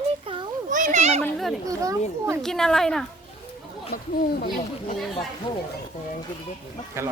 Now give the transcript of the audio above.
ทำไมมันเลือด มันกินอะไรน่ะ บักฮุ่งบัก บักโม่บักแตงกินเบิด